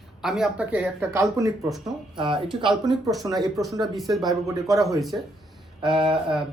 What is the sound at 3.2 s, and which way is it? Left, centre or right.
Speech, centre.